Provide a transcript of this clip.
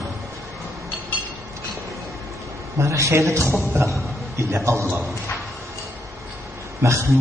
ܒܐܡܪܐ ܚܝܠܐ ܕܚܘܒܐ ܝܠܗ ܥܠܢ.